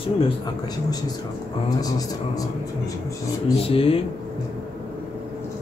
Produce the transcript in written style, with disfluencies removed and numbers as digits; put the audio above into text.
10몇? 아까 15cc 들어갔고 4cc 들어가서 15cc. 20.